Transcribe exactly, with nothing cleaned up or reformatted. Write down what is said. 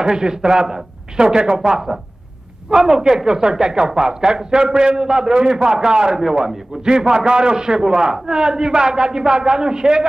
Registrada. O que o senhor quer que eu faça? Como que, que o senhor quer que eu faça? Quer que o senhor prenda o ladrão. Devagar, meu amigo. Devagar eu chego lá. Ah, devagar, devagar não chega.